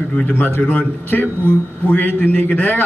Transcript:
တူ ကျွန်မ ကျွန်တော် ချစ်ပူပူတနေကတည်းက။